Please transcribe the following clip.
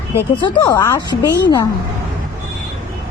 দেখেছো তো, আসবেই না।